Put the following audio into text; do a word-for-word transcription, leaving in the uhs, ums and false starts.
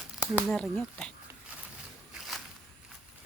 ഒന്ന് ഇറങ്ങിയോട്ടെ.